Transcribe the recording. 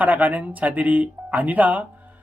살아가는 자들이 아니라